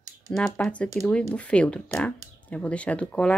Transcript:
Na parte aqui do feltro, tá? Já vou deixar tudo colado.